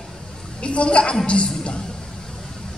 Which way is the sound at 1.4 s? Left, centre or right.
Left.